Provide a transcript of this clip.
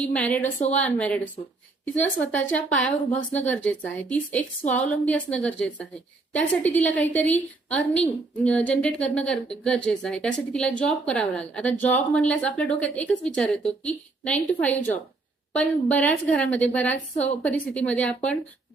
Married असो वा unmarried असो, तिनं स्वतःच्या पायावर उभं असणं गरजेचं आहे. ती एक स्वावलंबी असणं गरजेचं आहे. त्यासाठी तिला काहीतरी अर्निंग जनरेट करणं गरजेचं आहे. त्यासाठी तिला जॉब करावा लागेल. आता जॉब म्हणल्यास आपल्या डोक्यात एकच विचार येतो की 9 to 5 job. पण बऱ्याच घरामध्ये, बऱ्याच परिस्थितीमध्ये आपण